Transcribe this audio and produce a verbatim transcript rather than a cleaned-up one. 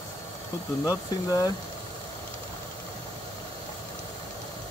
Put the nuts in there.